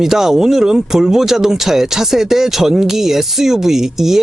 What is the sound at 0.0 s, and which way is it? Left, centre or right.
Speech, centre.